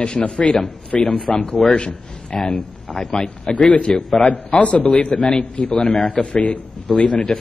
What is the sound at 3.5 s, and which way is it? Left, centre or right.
Speech, left.